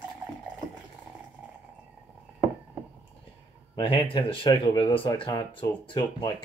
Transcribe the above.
My hand tends to shake a little bit, so I can't sort of tilt my